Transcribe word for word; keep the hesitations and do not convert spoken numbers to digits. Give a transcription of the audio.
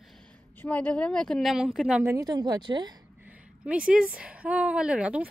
Și mai devreme, când, ne-am, când am venit încoace, missus a alergat un